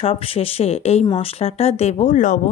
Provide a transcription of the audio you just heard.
সব শেষে এই মশলাটা দেব লবণ।